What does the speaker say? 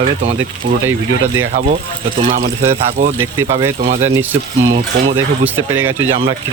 তোমাদের পুরোটাই ভিডিওটা দেখাবো, তো তোমরা আমাদের সাথে থাকো, দেখতে পাবে। তোমাদের নিশ্চয়ই প্রোমো দেখে বুঝতে পেরে গেছো যে আমরা।